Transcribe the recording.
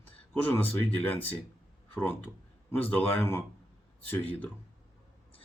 Кожен на своїй ділянці фронту. Ми здолаємо цю гідру.